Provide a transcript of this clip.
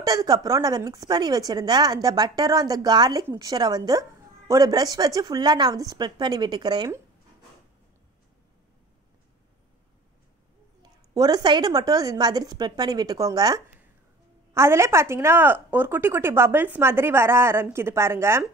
போட்டதுக்கப்புறம் நம்ம மிக்ஸ் பண்ணி வச்சுருந்த அந்த பட்டரும் அந்த கார்லிக் மிக்சரை வந்து ஒரு ப்ரஷ் வச்சு ஃபுல்லாக நான் வந்து ஸ்ப்ரெட் பண்ணி விட்டுக்கிறேன். ஒரு சைடு மட்டும் இது மாதிரி ஸ்ப்ரெட் பண்ணி விட்டுக்கோங்க. அதில் பார்த்தீங்கன்னா ஒரு குட்டி குட்டி பபிள்ஸ் மாதிரி வர ஆரம்பிக்குது பாருங்க.